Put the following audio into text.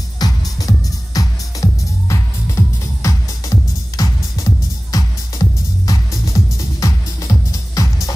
(no speech)